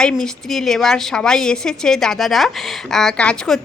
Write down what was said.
মিস্ত্রি লেবার সবাই এসেছে, দাদারা কাজ করতে।